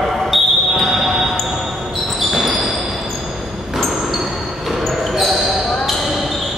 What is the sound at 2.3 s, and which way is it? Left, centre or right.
Basketball bounce, centre.